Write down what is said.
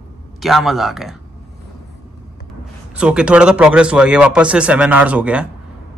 क्या मजाक है। सो ओके, थोड़ा तो प्रोग्रेस हुआ, ये वापस से 7 आवर्स हो गया है।